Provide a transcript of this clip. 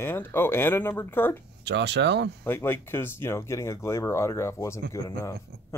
And a numbered card. Josh Allen. Like, because, you know, getting a Gleyber autograph wasn't good enough.